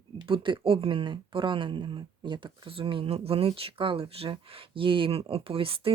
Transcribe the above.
Бути обміни пораненими, я так розумію. Ну, вони чекали вже, їм оповістили.